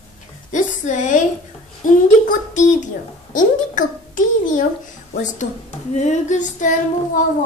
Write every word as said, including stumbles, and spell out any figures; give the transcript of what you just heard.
This is Indricotherium. Indricotherium was the biggest animal of